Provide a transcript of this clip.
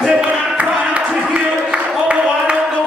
That when I cry out to him, although I don't know